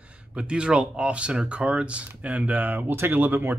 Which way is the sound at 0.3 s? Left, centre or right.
Centre.